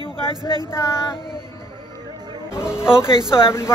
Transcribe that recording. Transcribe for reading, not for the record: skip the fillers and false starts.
You guys later. Okay, so everyone.